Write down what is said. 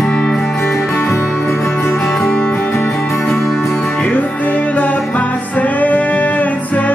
You fill up my senses.